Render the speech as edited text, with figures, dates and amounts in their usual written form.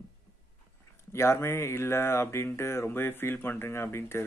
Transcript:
யாருமே இல்லை அப்படின்ட்டு ரொம்பவே ஃபீல் பண்ணுறீங்க அப்படின்னு.